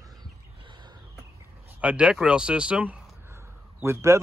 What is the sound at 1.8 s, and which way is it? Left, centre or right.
Speech, centre.